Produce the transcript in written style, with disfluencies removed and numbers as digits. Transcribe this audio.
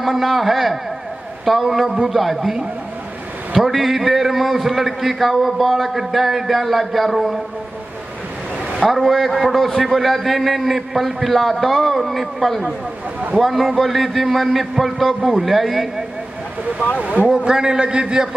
मना है। ताऊ ने बुझा दी। थोड़ी ही देर में उस लड़की का वो बालक डै डै लग गया रोन। और वो एक पड़ोसी बोला जी ने निप्पल पिला दो निप्पल। वानू बोली जी मैं निप्पल तो भूल आई। वो कहने लगी जी।